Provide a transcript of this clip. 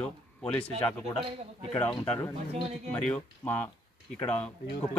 Police శాఖ కూడా ఇక్కడ ఉంటారు. మరియు మా ఇక్కడ కుక్క.